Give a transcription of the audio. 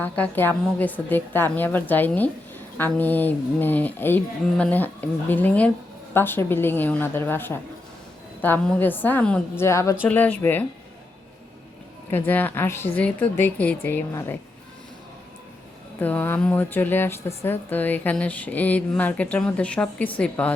কাকাকে আম্মু গেছে দেখতে, আমি আবার যাইনি। আমি এই মানে বিল্ডিংয়ের পাশে বিল্ডিংয়ে ওনাদের বাসা। তা আম্মু গেছে, আম্মু যে আবার চলে আসবে, যা আসছি যেহেতু দেখেই যাই ওনারে। তো আম্মু চলে আসতেছে। তো এখানে এই মার্কেটের মধ্যে সব কিছুই পাওয়া।